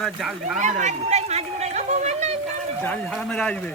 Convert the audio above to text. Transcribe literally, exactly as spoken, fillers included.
জাল ঝাড়া মেরে আসবে, জাল ঝাড়া মেরে আসবে।